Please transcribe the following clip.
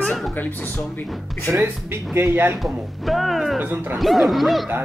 Es apocalipsis zombie. Pero es Big Gay Al como después de un trastorno mental.